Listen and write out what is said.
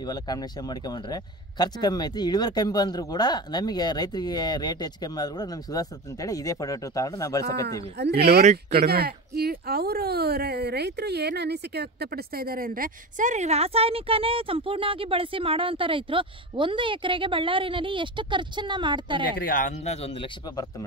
ಇವೆಲ್ಲ ಕಾಂಬಿನೇಷನ್ ಮಾಡ್ಕೊಂಡ್ರೆ ಖರ್ಚು ಕಮ್ಮಿ ಐತಿ, ಇಳುವರಿ ಕಮ್ಮಿ ಬಂದ್ರು ಕೂಡ ನಮಗೆ ರೈತರಿಗೆ ರೇಟ್ ಹೆಚ್ಚು ಕಮ್ಮಿ ಆದ್ರೂ ಕೂಡ ನಮಗೆ ಸುಧಾರಿಸುತ್ತೆ ಅಂತೇಳಿ ಇದೇ ಪ್ರಾಡಕ್ಟ್ ತಗೊಂಡು ನಾವು ಬಳಸಕತ್ತೀವಿ. ಇಳುವರಿ ಕಡಿಮೆ. ಅವರು ರೈತರು ಏನು ಅನಿಸಿಕೆ ವ್ಯಕ್ತಪಡಿಸ್ತಾ ಇದ್ದಾರೆ ಅಂದ್ರೆ, ಸರ್ ರಾಸಾಯನಿಕನೇ ಸಂಪೂರ್ಣವಾಗಿ ಬಳಸಿ ಮಾಡುವಂತ ರೈತರು ಒಂದು ಎಕರೆಗೆ ಬಳ್ಳಾರಿನಲ್ಲಿ ಎಷ್ಟು ಖರ್ಚನ್ನ ಮಾಡ್ತಾರೆ? ಎಕರೆಗೆ ಅಂದಾಜು 1 ಲಕ್ಷ ರೂಪಾಯಿ ಬರ್ತದೆ.